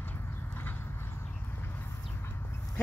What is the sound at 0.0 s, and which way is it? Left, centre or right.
Horse, left.